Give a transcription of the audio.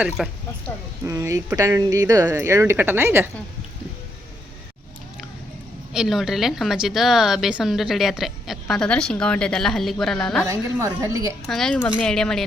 ಸರಿಪ್ಪ. ಈಗ ಪುಟಾಣಿ ಉಂಡಿ, ಇದು ಎಳ್ಳುಂಡಿ ಕಟ್ಟನ ಈಗ. ಇಲ್ಲಿ ನೋಡ್ರಿ, ಇಲ್ಲಿ ನಮ್ಮ ಅಜ್ಜಿದ ಬೇಸನ್ ಉಂಡೆ ರೆಡಿ ಆತ್ರಿ. ಯಾಕಪ್ಪ ಅಂತಂದ್ರೆ ಶೇಂಗಾ ಉಂಡೆ ಅದೆಲ್ಲ ಹಲ್ಲಿಗೆ ಬರಲ್ಲ ಅಲ್ಲ. ಬರಂಗಿಲ್ಲ ಅವ್ರಿಗೆ ಹಲ್ಲಿಗೆ. ಹಾಗಾಗಿ ಮಮ್ಮಿ ಐಡಿಯಾ ಮಾಡಿ.